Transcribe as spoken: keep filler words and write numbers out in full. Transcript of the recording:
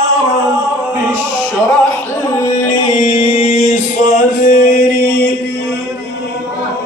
رب اشرح لي صدري.